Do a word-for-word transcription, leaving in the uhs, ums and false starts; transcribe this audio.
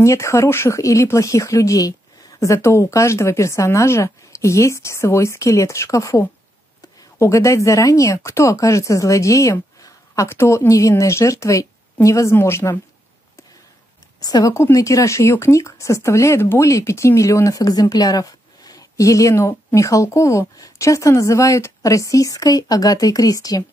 Нет хороших или плохих людей, зато у каждого персонажа есть свой скелет в шкафу. Угадать заранее, кто окажется злодеем, а кто невинной жертвой, невозможно. Совокупный тираж ее книг составляет более пяти миллионов экземпляров. Елену Михалкову часто называют российской Агатой Кристи.